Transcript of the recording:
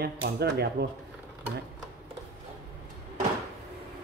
Còn rất là đẹp luôn. Đấy.